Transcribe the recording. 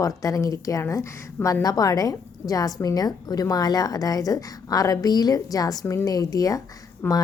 പുറത്തിറങ്ങിയിരിക്കുകയാണ്. വന്ന പാടെ ജാസ്മിന് ഒരു മാല, അതായത് അറബിയിൽ ജാസ്മിൻ എഴുതിയ മാല.